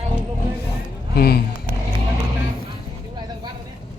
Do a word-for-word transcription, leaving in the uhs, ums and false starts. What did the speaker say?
อืม